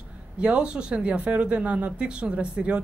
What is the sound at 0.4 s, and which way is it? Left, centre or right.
Speech, centre.